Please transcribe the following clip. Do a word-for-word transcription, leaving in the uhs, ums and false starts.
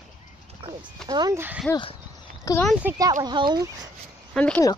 Cause I want, cause I want to take that way home. And we can look.